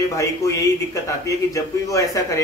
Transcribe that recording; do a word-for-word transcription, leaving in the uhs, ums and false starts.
भाई को यही दिक्कत आती है कि जब भी वो ऐसा करे।